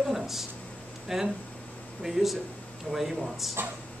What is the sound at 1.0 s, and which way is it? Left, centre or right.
A woman's voice, centre.